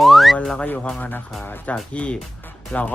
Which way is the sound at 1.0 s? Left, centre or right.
Left.